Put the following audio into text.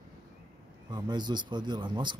Ó, mais dois para lá. Nossa,